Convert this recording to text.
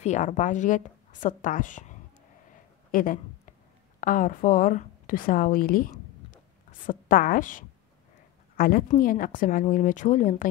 في 4 شقد؟ 16. إذن R4 تساوي لي 16 على 2، أقسم على المجهول وينطيني.